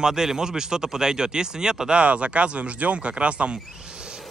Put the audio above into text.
Модели, может быть, что-то подойдет. Если нет, тогда заказываем, ждем, как раз там.